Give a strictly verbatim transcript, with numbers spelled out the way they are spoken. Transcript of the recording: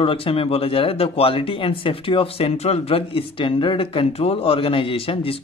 Introduction में बोला जा रहा है the quality and safety of Central Drug Standard Control Organisation, जिसको।